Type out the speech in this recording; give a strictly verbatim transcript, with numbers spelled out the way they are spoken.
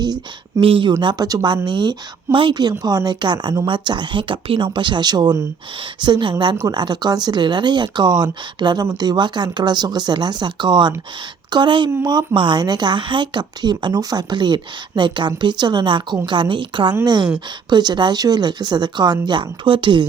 มีอยู่ณปัจจุบันนี้ไม่เพียงพอในการอนุมัติจ่ายให้กับพี่น้องประชาชน ซึ่งทางด้านคุณอรรถกร ศิริลัทธยากร รัฐมนตรีว่าการกระทรวงเกษตรและสหกรณ์ ก็ได้มอบหมายนะคะให้กับทีมอนุฝ่ายผลิตในการพิจารณาโครงการนี้อีกครั้งหนึ่ง เพื่อจะได้ช่วยเหลือเกษตรกรอย่างทั่วถึง